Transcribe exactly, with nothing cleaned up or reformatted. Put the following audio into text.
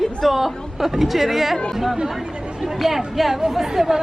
Gitti o içeriye. Gel gel, o fıstığı bana.